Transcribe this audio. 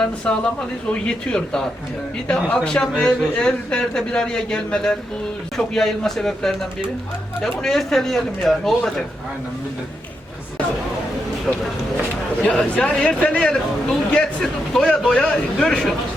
Sağlamalıyız. O yetiyor dağıtmaya. Bir de akşam evlerde bir araya gelmeler bu çok yayılma sebeplerinden biri. Ya bunu erteleyelim ya. Ne olacak? Aynen millet. Ya, yani erteleyelim. Bu geçsin, doya doya görüşün.